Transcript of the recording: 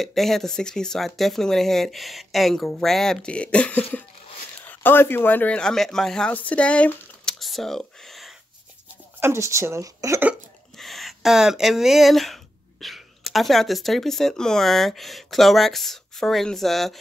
They had the 6-piece, so I definitely went ahead and grabbed it. Oh, if you're wondering, I'm at my house today, so I'm just chilling. And then I found this 30% more Clorox Forenza